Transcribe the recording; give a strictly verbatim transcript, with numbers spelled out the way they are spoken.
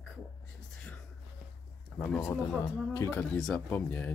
Mamy ochotę na kilka dni zapomnienia.